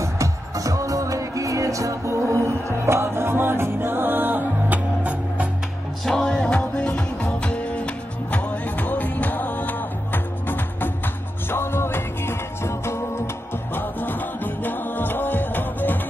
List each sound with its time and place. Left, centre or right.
0.0 s music: right
6.0 s music: centre; by 13.2 s left
13.7 s music: left